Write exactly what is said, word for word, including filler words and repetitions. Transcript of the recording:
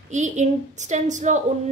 ఈ ఇన్స్టెన్స్లో ఉన్న.